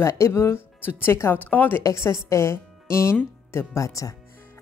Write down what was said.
You are able to take out all the excess air in the batter.